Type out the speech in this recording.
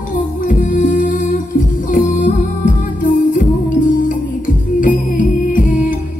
กมา ขอจงช่วยเมต